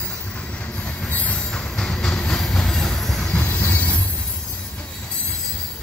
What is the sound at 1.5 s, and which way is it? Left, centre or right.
Train, centre.